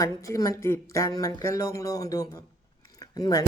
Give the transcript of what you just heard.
อนที่มันติดกันมันก็โล่งๆดู มันเหมือน